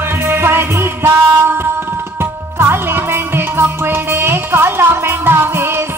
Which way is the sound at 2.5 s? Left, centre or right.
Right.